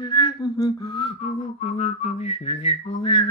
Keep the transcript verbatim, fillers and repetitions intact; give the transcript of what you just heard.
(no speech)